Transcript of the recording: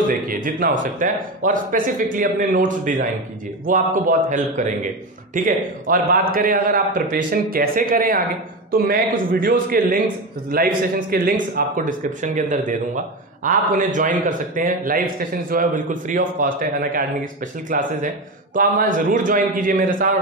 देखिए जितना हो सकता है, और स्पेसिफिकली अपने नोट्स डिजाइन कीजिए, वो आपको बहुत हेल्प करेंगे, ठीक है। और बात करें अगर आप प्रिपरेशन कैसे करें आगे, तो मैं कुछ वीडियोस के links, live sessions के लिंक्स आपको डिस्क्रिप्शन के अंदर दे दूंगा, आप उन्हें ज्वाइन कर सकते हैं। लाइव सेशंस जो है बिल्कुल free of cost है, अनअकैडमी की स्पेशल क्लासेस है, तो आप वहां जरूर ज्वाइन कीजिए मेरे साथ।